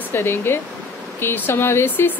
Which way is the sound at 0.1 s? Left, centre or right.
Left.